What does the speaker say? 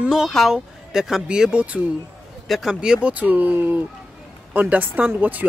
Know how they can be able to understand what you